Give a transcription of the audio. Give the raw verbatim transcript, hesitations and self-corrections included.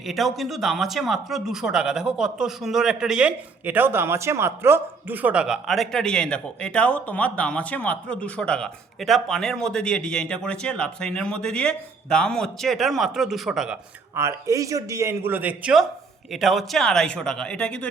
এটাও কিন্তু দাম আছে মাত্র দুশো টাকা। দেখো কত সুন্দর একটা ডিজাইন, এটাও দাম আছে মাত্র দুশো টাকা। আরেকটা ডিজাইন দেখো, এটাও তোমার দাম আছে মাত্র দুশো টাকা। এটা পানের মধ্যে দিয়ে ডিজাইনটা করেছে, লাভ সাইনের মধ্যে দিয়ে, দাম হচ্ছে এটার মাত্র দুশো টাকা। আর এই যে ডিজাইনগুলো দেখছো, এটা হচ্ছে আড়াইশো টাকা। এটা কিন্তু।